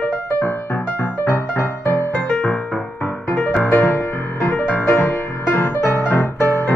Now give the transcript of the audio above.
(no speech)